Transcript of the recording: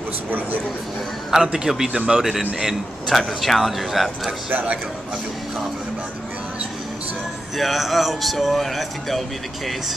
What's the word I'm looking for? I don't think he'll be demoted in type of challengers after this. That I feel confident about, to be honest with you. So. Yeah, I hope so, and I think that will be the case.